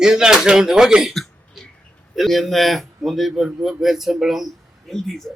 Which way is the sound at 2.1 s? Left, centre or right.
Centre.